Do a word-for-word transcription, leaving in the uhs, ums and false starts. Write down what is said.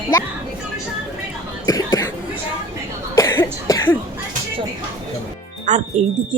আর এইদিকে।